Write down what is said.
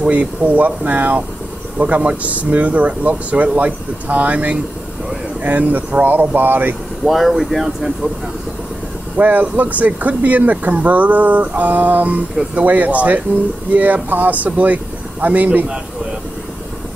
We pull up now, look how much smoother it looks. So it liked the timing and the throttle body. Why are we down 10 foot-pounds? Well, it looks, it could be in the converter, the way it's hitting. Yeah, possibly. I mean, Still naturally aspirated.